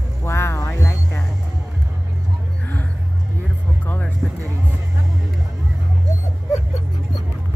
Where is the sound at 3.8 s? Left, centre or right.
Left.